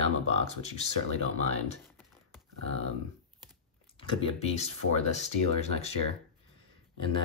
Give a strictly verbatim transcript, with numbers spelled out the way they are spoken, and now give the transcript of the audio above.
Box, which you certainly don't mind. Um, could be a beast for the Steelers next year. And then